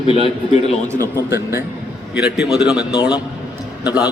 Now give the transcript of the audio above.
Milan കുപ്പിയുടെ ലോഞ്ചിനൊപ്പം തന്നെ ഇരട്ടി മധുരം എന്നോളം നമ്മൾ.